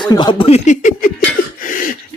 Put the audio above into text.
Baboy.